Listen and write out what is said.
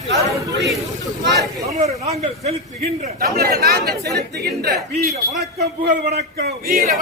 தமிழர் நாங்கள் செலுத்துகின்ற, தமிழர்கள் நாங்கள் செலுத்துகின்ற வீர வணக்கம், புகழ் வணக்கம். வீர.